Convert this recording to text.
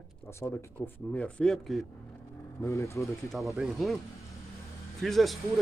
A solda aqui ficou meio feia, porque meu eletrodo aqui estava bem ruim. Fiz esse furo.